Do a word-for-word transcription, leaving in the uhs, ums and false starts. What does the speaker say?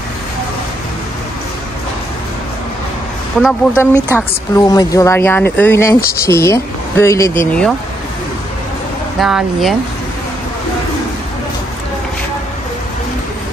Buna burada Mittagsblume diyorlar. Yani öğlen çiçeği. Böyle deniyor. Dahlia.